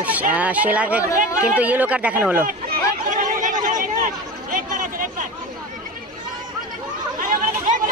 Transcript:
শেলাকে কিন্তু yellow card দেখানো হলো।